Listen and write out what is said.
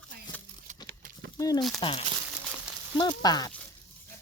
มือหนึ่งปาด มือปาด